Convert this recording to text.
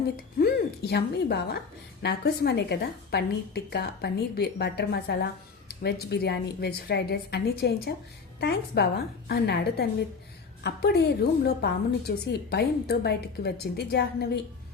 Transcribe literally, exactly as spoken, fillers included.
తన్విత్, యమ్మీ బావా, నాకోసమనే కదా paneer tikka, paneer butter masala, veg biryani, veg fried rice అన్నీ చేయించావు, thanks బావా అన్నాడు తన్విత్. అప్పుడే రూమ్లో పాముని చూసి భయంతో బయటికి వచ్చింది జాహ్నవి.